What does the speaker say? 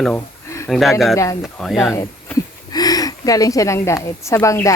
Ng dagat. O, ayan. Daet. Galing siya ng Daet. Sabang Daet.